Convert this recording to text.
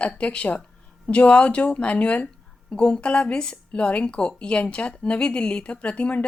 अध्यक्ष Joao manual गोंकाल्विस लॉरेन्को यांच्यात नवी दिल्ली इथं प्रतिमंडळ.